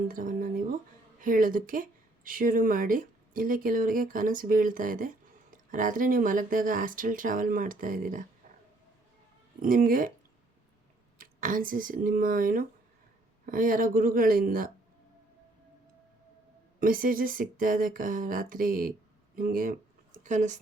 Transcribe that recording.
ಮಂತ್ರವನ್ನು ನೀವು ಹೇಳೋದಕ್ಕೆ ಶುರು ಮಾಡಿ. ಇಲ್ಲಿ ಕೆಲವರಿಗೆ ಕನಸು ಬೀಳ್ತಾ ಇದೆ. ರಾತ್ರಿ ನೀವು ಮಲಗಿದಾಗ ಆಸ್ಟ್ರಲ್ ಟ್ರಾವೆಲ್ ಮಾಡ್ತಾ ಇದ್ದೀರಾ. ನಿಮಗೆ ನಿಮ್ಮ ಏನು ಯಾರೋ ಗುರುಗಳಿಂದ ಮೆಸೇಜಸ್ ಸಿಗ್ತಾ ಇದೆ ರಾತ್ರಿ ನಿಮಗೆ ಕನಸು.